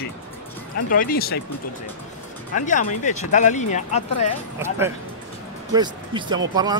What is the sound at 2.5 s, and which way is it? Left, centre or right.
Speech, left.